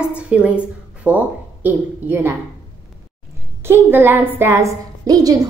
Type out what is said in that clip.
Feelings for Im Yoona. King the Land stars Lee Jun.